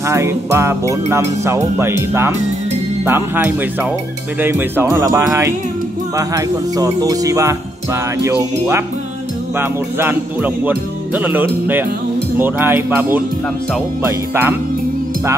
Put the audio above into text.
2 3 4 5 6 7 8 8 2 16, bên đây 16 là 32 32 con sò Toshiba và nhiều bù áp và một gian tụ lọc nguồn rất là lớn đây ạ. 1 2 3 4 5 6 7 8 8.